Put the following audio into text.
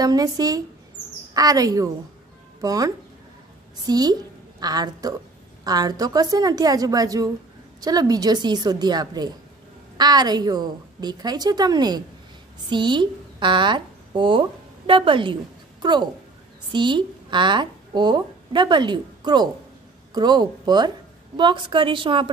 તમને સી? આ રહ્યો. પણ C R તો કશે નથી આજુબાજુ. ચલો, બીજો સી શોધીએ આપણે. આ રહ્યો, દેખાય છે તમને? CROW, crow. CROW, crow. Crow ઉપર બોક્સ કરીશું આપણે.